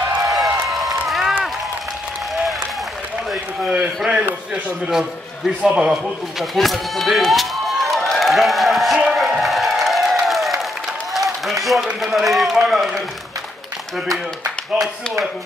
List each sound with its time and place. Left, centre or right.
0.3 s a sound: centre
3.3 s speech: centre
5.6 s a man's voice: centre
6.4 s speech: centre
9.0 s music: centre
10.2 s applause: centre
12.0 s a man's voice: centre